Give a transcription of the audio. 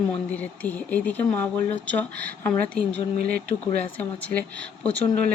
মন্দিরের দিকে। এইদিকে মা বলল চ আমরা তিনজন মিলে একটু ঘুরে আসি, আমার ছেলে প্রচণ্ড।